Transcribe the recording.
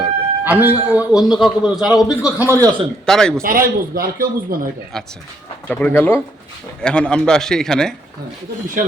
আমি অন্য কাউকে বলবো, যারা অভিজ্ঞ খামারি আছেন তারাই বুঝতে তারাই বুঝবে, আর কেউ বুঝবে না এটা। আচ্ছা, তারপরে গেল। এখন আমরা আসি এখানে। হ্যাঁ, এটা বিশাল।